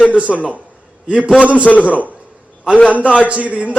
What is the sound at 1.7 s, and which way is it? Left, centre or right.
Speech, centre.